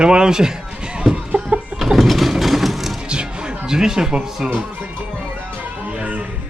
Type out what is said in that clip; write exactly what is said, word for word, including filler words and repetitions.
Chyba nam się... Drzwi- Drzwi się popsuły.